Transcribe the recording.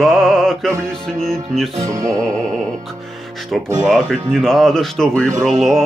Как объяснить не смог, что плакать не надо, что выбрал он.